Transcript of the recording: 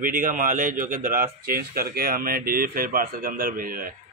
का माल है जो कि दराज चेंज करके हमें delivery fair parcel के अंदर भेज रहा है।